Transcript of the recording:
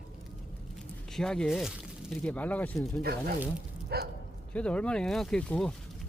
귀하게 이렇게 말라갈 수 있는 존재가 아니에요. 저도 얼마나 영양겠고.